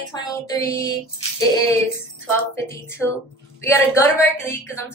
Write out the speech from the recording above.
23. It is 12:52. We gotta go to Berkeley because I'm